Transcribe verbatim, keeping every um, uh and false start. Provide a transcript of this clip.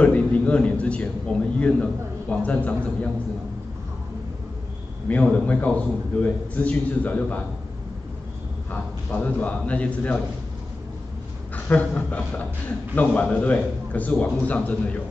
二零零二年之前，我们医院的网站长什么样子呢？没有人会告诉你，对不对？资讯室早就把，啊，把这把那些资料弄完了，对不对？可是网络上真的有。